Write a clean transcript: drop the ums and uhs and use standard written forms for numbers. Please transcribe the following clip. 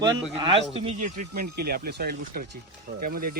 पण आज तुम्ही जी ट्रीटमेंट केली आपल्या सॉईल बुस्टरची, त्यामध्ये.